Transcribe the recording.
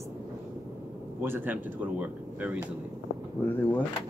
Boys are tempted to go to work very easily. What are they what?